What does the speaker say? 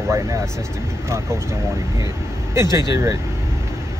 Right now, since the UConn coach didn't want to get it, it's JJ Redick.